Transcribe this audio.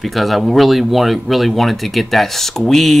Because I really wanted to get that squeeze.